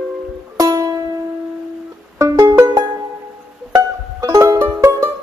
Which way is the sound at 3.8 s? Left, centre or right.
Right.